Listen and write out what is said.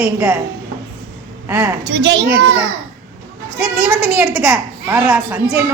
எங்க? நீ எடுத்துக்க. சரி, நீ வந்து நீ எடுத்துக்க. பாரா சஞ்சய்.